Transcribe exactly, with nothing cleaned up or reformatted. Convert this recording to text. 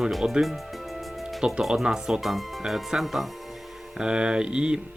нуль цілих одна сота, тобто одна сота е, цента. Е, І